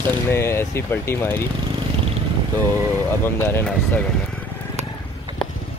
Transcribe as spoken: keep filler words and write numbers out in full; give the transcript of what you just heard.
ने ऐसी पलटी मारी, तो अब हम जा रहे हैं नाश्ता करने।